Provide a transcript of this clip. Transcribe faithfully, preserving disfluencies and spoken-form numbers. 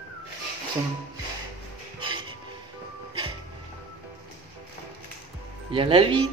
Viens là vite.